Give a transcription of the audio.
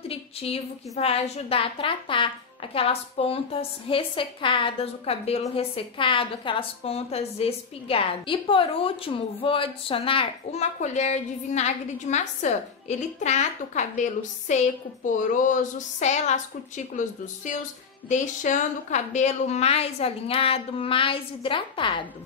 Nutritivo que vai ajudar a tratar aquelas pontas ressecadas, o cabelo ressecado, aquelas pontas espigadas. E por último, vou adicionar uma colher de vinagre de maçã. Ele trata o cabelo seco, poroso, sela as cutículas dos fios, deixando o cabelo mais alinhado, mais hidratado.